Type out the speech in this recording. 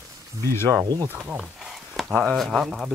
Bizar, 100 gram.